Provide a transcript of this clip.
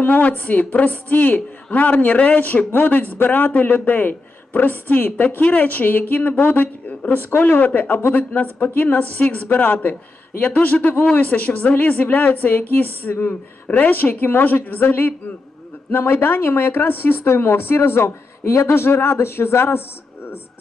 Емоції, прості, гарні речі будуть збирати людей. Прості, такі речі, які не будуть розколювати, а будуть навпаки нас всіх збирати. Я дуже дивуюся, що взагалі з'являються якісь речі, які можуть взагалі. На Майдані ми якраз всі стоїмо, всі разом. І я дуже рада, що зараз.